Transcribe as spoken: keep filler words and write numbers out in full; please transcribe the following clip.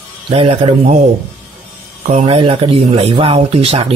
Đây là cái đồng hồ, còn đây là cái điện lấy vào từ sạc.